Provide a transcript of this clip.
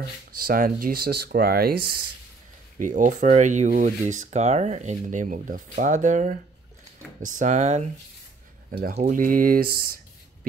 Son Jesus Christ, we offer you this car in the name of the Father, the Son, and the Holy Spirit.